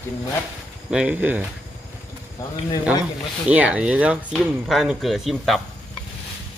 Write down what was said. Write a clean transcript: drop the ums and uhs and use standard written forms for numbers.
กินเมด นี่คือ สองหนึ่ง เอา กินเมด เนี่ยเดี๋ยวซิมพานุเกิดซิมตับ